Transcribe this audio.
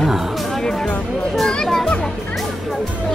Teardrop.